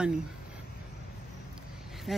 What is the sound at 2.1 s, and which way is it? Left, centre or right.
Speech, centre.